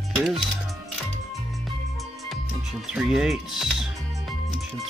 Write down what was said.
Is inch and 3/8, inch and